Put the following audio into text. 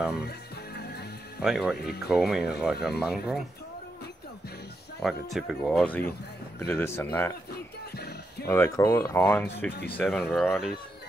I think what you'd call me is like a mongrel. Like a typical Aussie, bit of this and that. What do they call it? Heinz 57 varieties.